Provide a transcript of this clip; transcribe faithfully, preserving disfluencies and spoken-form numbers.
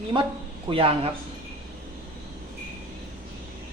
มีหมดคุยางครับ